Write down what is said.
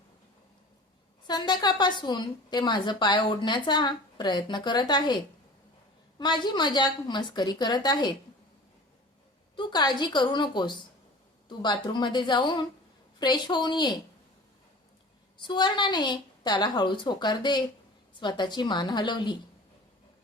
संध्याकाळपासून ते माझं पाय ओढण्याचा प्रयत्न करत आहेत, माझी मजाक मस्करी करत आहेत. तू काळजी करू नकोस. तू बाथरूममध्ये जाऊन फ्रेश होऊन ये. सुवर्णाने त्याला हळूच होकार देत स्वतःची मान हलवली.